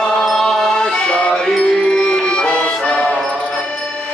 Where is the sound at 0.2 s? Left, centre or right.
Centre.